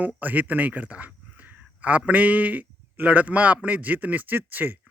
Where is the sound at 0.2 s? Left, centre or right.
Right.